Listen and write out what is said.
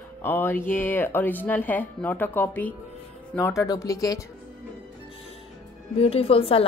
और ये ओरिजिनल है, not a copy, not a duplicate. Beautiful सा।